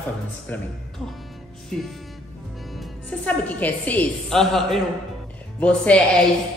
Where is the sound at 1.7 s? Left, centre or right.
Centre.